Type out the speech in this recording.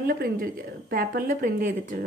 പേപ്പറിൽ പ്രിന്റ് ചെയ്തിട്ടുള്ള.